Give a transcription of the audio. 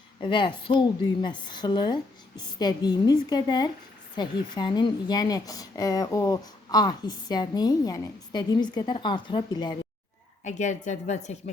Və sol düymə sıxılı istədiyimiz qədər səhifənin, yəni o A hissəni, yəni istədiyimiz qədər artıra bilərik. Əgər cədvəl çəkmək